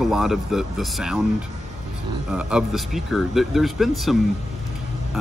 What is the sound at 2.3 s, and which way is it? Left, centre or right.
Speech, centre.